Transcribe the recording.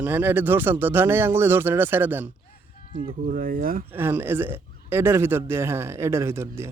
হ্যাঁ, এটা ধরছেন তো, ধরেন এই আঙ্গুলে ধরছেন, এটা ছেড়ে দেন। ঘুরাইয়া। হ্যাঁ, এই যে এটার ভিতর দিয়ে, হ্যাঁ এটার ভিতর দিয়ে।